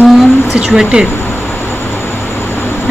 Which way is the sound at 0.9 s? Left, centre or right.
Right.